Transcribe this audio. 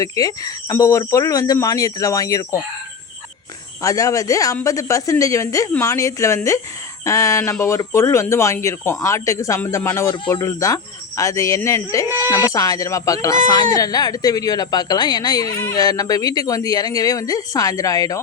இருக்குது. நம்ம ஒரு பொருள் வந்து மானியத்தில் வாங்கியிருக்கோம். அதாவது 50% வந்து மானியத்தில் வந்து நம்ம ஒரு பொருள் வந்து வாங்கியிருக்கோம். ஆட்டுக்கு சம்மந்தமான ஒரு பொருள் தான். அது என்னன்ட்டு நம்ம சாயந்தரமாக பார்க்கலாம். சாயந்தரம் இல்லை, அடுத்த வீடியோவில் பார்க்கலாம். ஏன்னா இங்கே நம்ம வீட்டுக்கு வந்து இறங்கவே வந்து சாயந்தரம் ஆகிடும்.